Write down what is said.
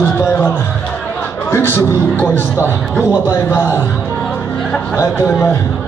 Päivän yksiviikkoista juhlapäivää. Ajattelimme.